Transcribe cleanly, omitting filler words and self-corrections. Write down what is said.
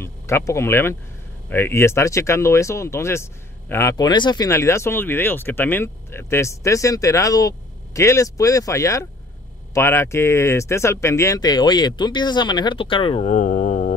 Capo, como le llaman, y estar checando eso. Entonces, con esa finalidad son los videos, que también te estés enterado qué les puede fallar para que estés al pendiente. Oye, tú empiezas a manejar tu carro.